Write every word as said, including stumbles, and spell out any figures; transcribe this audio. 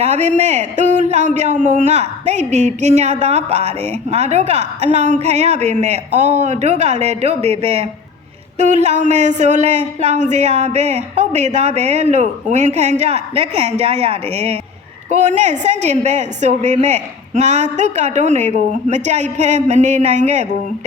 ဒါပေမဲ့သူလှောင်ပြောင်ပုံကသိပ်ပြီးပညာသားပါတယ်ငါတို့ကအလှောင်ခံရပေမဲ့အော်တို့ကလည်းတို့ပေပဲသူလှောင်မယ်ဆိုလဲလှောင်စရာပဲဟုတ်ပေသားပဲလို့ဝန်ခံကြလက်ခံကြရတယ်ကိုယ်နဲ့ဆန့်ကျင်ဘက်ဆိုပေမဲ့ငါသူ့ကာတွန်းတွေကိုမကြိုက်ဘဲမနေနိုင်ခဲ့ဘူး။